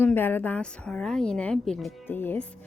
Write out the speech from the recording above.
Uzun bir aradan sonra yine birlikteyiz.